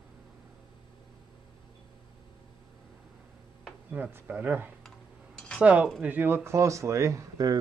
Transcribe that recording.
That's better. So, if you look closely,